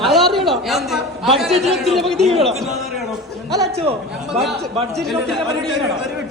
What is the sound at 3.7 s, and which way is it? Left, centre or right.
Speech, right.